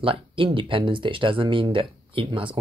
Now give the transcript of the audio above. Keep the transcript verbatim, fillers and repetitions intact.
Light independent stage doesn't mean that it must